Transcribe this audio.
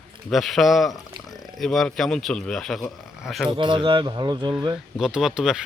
ব্যবসা এবার কেমন চলবে আশা আশা করা যায় ভালো চলবে। গতবার তো ব্যবসা।